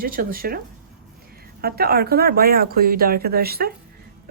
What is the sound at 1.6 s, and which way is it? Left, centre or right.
A woman's voice, right.